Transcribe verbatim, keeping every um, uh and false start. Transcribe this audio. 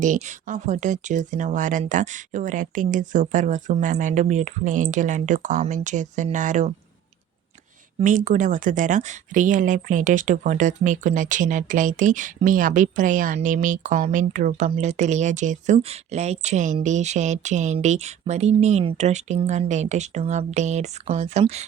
ఆ ఫోటో చూసిన వారంతా "Your acting is super, Vasu ma'am, and beautiful angel" అంటూ కామెంట్ చేస్తున్నారు. మీకు కూడా Vasudhara real life latest photos మీకు నచ్చినట్లయితే మీ అభిప్రాయాన్ని మీ కామెంట్ రూపంలో తెలియజేస్తూ లైక్ చేయండి, షేర్ చేయండి. మరిన్ని interesting and latest updates కోసం.